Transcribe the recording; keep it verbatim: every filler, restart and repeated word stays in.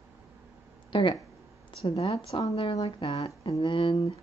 Okay, so that's on there like that, and then